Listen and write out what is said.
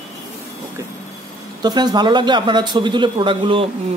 ওকে, তো ফ্রেন্ডস, ভালো লাগলে আপনারা ছবি তুলে প্রোডাক্টগুলো